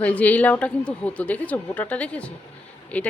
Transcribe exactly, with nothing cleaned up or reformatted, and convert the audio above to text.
এই যে এই লাউটা কিন্তু হতো, দেখেছো বোটাটা দেখেছো? এটা।